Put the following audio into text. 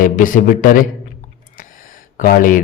ಎಬ್ಬಿಸಿಬಿಟ್ಟರೆ? Kali.